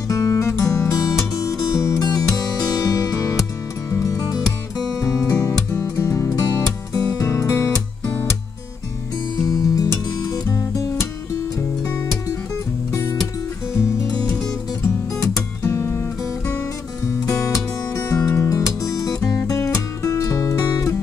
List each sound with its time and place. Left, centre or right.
0.1 s music: left
5.7 s music: left
7.2 s music: left
9.4 s music: left
12.9 s music: left
15.6 s music: left
20.6 s music: left